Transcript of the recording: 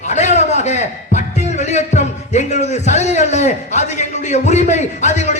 அடையாளமாக பட்டியல் வெளியேற்றம் எங்களது சலுகை அல்ல, அது எங்களுடைய உரிமை, அது எங்களுடைய.